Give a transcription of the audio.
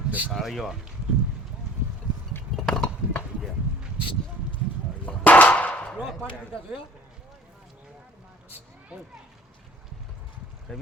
કાળિયો. લોક પાડી દીધા, જોયા?